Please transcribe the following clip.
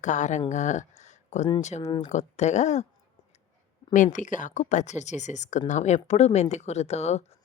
కారంగా కొంచెం కొత్తగా మెంతి ఆకు పచ్చడి చేసేసుకుందాం. ఎప్పుడు మెంతి కూరతో.